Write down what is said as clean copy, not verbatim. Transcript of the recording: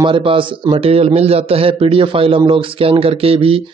हमारे पास मटेरियल मिल जाता है। PDF file हम लोग स्कैन करके भी।